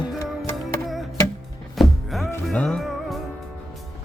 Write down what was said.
여기가.